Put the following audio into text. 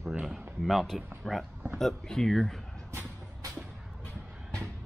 We're gonna mount it right up here.